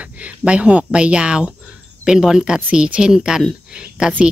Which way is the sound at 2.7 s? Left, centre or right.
Right.